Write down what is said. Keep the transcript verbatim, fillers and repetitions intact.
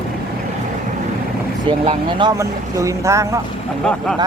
เสียงหลังเนาะมันอยู่ริมทางเนาะเห็นรถเห็น